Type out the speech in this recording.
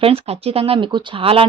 Friends, ఖచ్చితంగా మీకు చాలా.